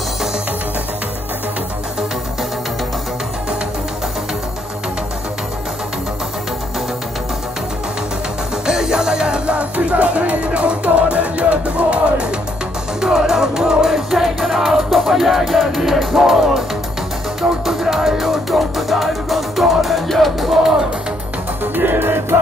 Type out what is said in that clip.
Hej alla jävla svin från staden Göteborg. Snurra på i kängorna och stoppa jägaren i en korg. Dr. Grej och Dr. Dive från staden Göteborg. Ge dig.